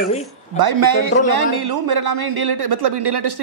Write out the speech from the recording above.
भाई मैं नील हूँ, मेरा नाम है इंडियन, मतलब इंडियन लेटेस्ट।